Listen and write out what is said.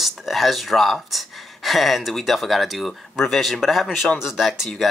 Has dropped, and we definitely got to do revision, but I haven't shown this deck to you guys.